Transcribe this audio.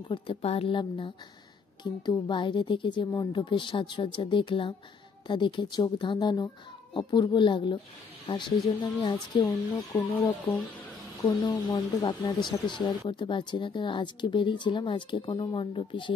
করতে পারলাম না, কিন্তু বাইরে থেকে যে মণ্ডপের সাজসজ্জা দেখলাম তা দেখে চোখ ধাঁধানো অপূর্ব লাগলো। আর সেই জন্য আমি আজকে অন্য কোনো রকম কোনো মণ্ডপ আপনাদের সাথে শেয়ার করতে পারছি না, কারণ আজকে বেরিয়েছিলাম, আজকে কোনো মণ্ডপই।